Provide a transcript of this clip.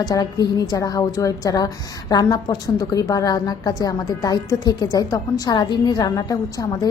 যারা গৃহিণী, যারা হাউস ওয়াইফ, যারা রান্না পছন্দ করি বা রান্নার কাজে আমাদের দায়িত্ব থেকে যায়, তখন সারাদিনের রান্নাটা হচ্ছে আমাদের।